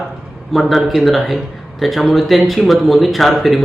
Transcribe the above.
मतदान केंद्र आहे, त्याच्यामुळे त्यांची मतमोजणी 4 फेरीमध्ये.